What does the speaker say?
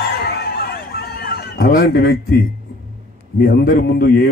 అలాంటి వ్యక్తి మీ అందరి ముందు ఏ